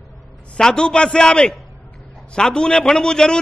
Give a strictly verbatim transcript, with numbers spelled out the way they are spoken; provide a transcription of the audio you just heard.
સાધુ પાસે આવે, સાધુને ભણવું જરૂરી.